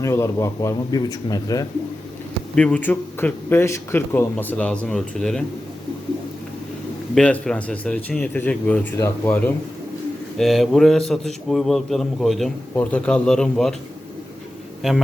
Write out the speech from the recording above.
Bu akvaryumu 1,5 metre. 1,5 45 40 olması lazım ölçüleri. Beyaz prensesler için yetecek bir ölçüde akvaryum. Buraya satış boyu balıklarımı koydum. Portakallarım var. Hemen.